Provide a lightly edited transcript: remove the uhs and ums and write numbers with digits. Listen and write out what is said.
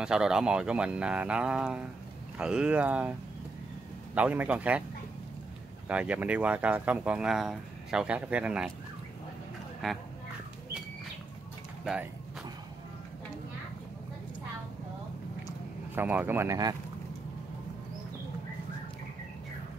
Con sâu đầu đỏ mồi của mình nó thử đấu với mấy con khác. Rồi giờ mình đi qua có một con sâu khác ở phía bên này ha. Đây. Sâu mồi của mình này ha.